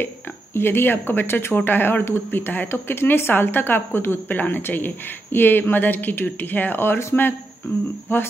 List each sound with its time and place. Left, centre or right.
0.6 s a woman's voice: left
2.7 s a woman's voice: left